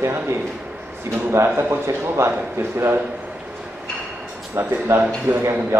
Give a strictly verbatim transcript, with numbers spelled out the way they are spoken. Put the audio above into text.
Terra dele. Segundo lugar está com a Tchecoslováquia, terceira na, na Segunda Guerra Mundial.